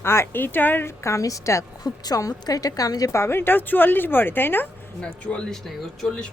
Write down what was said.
আর এটার কামিজটা খুব চমৎকার একটা কামিজে পাবেন। এটাও 44 বডি, তাই না? না, 44 নাই, ও 40।